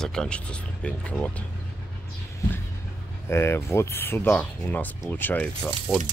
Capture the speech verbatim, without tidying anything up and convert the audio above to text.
Заканчивается ступенька. Вот. Э, вот сюда у нас получается от.